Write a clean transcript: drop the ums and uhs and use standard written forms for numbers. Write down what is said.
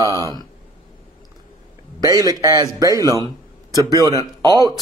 Balak asked Balaam to build an altar.